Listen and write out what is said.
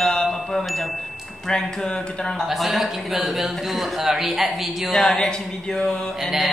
Apa macam prank ke kita orang. Lepas tu we'll do a react video. Yeah, reaction video. And then